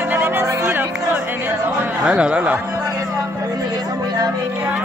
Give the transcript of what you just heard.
来了来了。